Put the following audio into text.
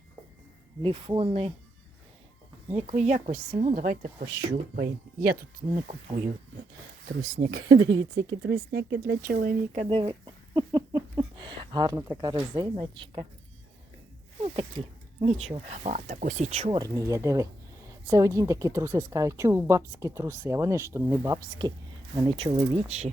Ліфони. Якої якості? Ну, давайте пощупаємо. Я тут не купую трусняки. Дивіться, які трусняки для чоловіка. Диви. Гарна така резиночка. Ну, такі, нічого. А, так ось і чорні є, диви. Це одні такі труси скажуть, тю, бабські труси. А вони ж тут не бабські, вони чоловічі.